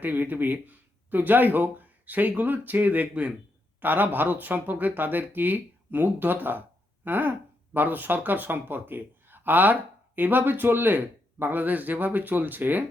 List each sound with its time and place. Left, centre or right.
0.0 s speech: right